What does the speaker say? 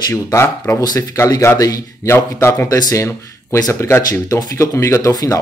Tá? Para você ficar ligado aí em algo que está acontecendo com esse aplicativo. Então fica comigo até o final.